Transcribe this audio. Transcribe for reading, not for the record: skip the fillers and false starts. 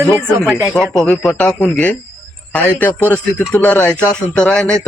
झोपून घे, सोफा बिफा टाकून घे. आहे त्या परिस्थितीत तुला राहायचं असेल तर राह, नाही.